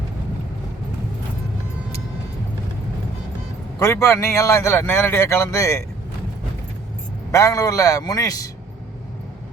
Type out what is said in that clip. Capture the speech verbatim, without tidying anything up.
குறிப்பாக நீங்கள்லாம் இதில் நேரடியாக கலந்து பெங்களூரில் முனீஷ்.